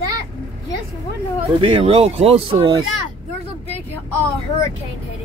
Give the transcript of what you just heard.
That just one. For being real close to us. Yeah, there's a big hurricane hitting.